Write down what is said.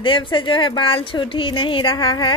देव से जो है बाल छूट ही नहीं रहा है।